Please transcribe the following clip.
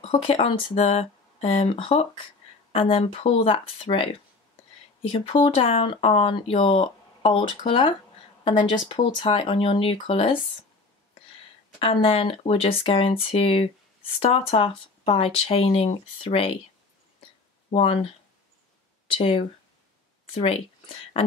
Hook it onto the hook and then pull that through. You can pull down on your old colour and then just pull tight on your new colours. And then we're just going to start off by chaining 3. 1, 2, 3. And